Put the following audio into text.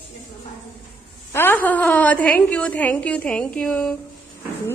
ହଁ, thank you, thank you, thank you.